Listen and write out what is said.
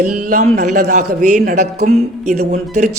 எல்லாம் நல்லதாகவே நடக்கும். இது உன் திருச்சி.